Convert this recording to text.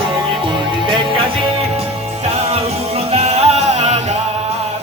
종이 울릴 때까지 싸우러 나가.